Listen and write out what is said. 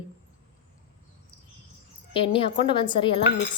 ಎಣ್ಣೆ ಹಾಕ್ಕೊಂಡು ಒಂದು ಸರಿ ಎಲ್ಲ ಮಿಕ್ಸ್.